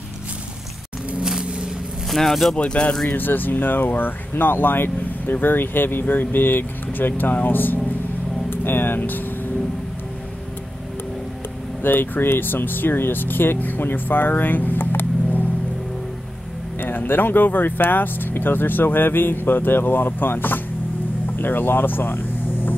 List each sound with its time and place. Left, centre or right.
1.2 s vehicle: centre
2.0 s speech: centre
2.5 s speech: left
3.1 s speech: left
11.8 s speech: left
16.8 s speech: left
21.4 s vehicle: left